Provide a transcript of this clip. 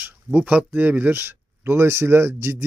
Bu patlayabilir. Dolayısıyla ciddi